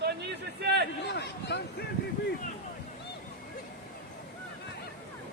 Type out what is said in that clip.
Ниже сядь! Там в центре выше!